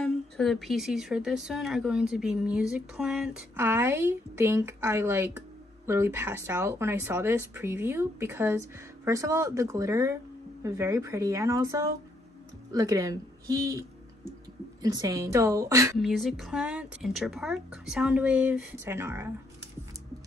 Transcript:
So the PCs for this one are going to be Music Plant. I think I like literally passed out when I saw this preview because first of all, the glitter, very pretty, and also look at him, he insane. So Music Plant, Interpark, Soundwave, Sayonara.